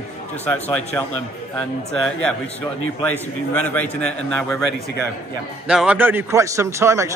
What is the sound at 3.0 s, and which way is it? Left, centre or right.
A man's voice, centre.